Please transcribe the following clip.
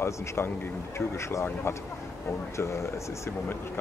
Eisenstangen gegen die Tür geschlagen hat. Und es ist im Moment nicht